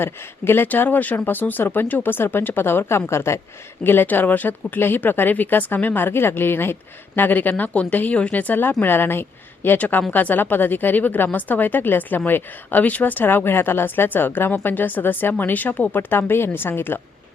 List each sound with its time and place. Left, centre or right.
0.0 s speech: left
0.7 s speech: left
3.8 s speech: left